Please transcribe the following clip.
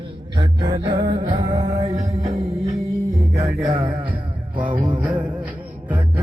तटलं नाही गड्या, पाऊल.